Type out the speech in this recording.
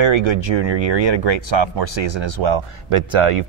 Very good junior year. You had a great sophomore season as well, but you've